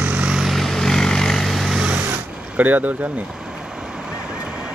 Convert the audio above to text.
कड़िया दौड़ चलनी।